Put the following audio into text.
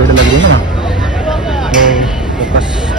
भीड़ लग रही है ना, वो बस।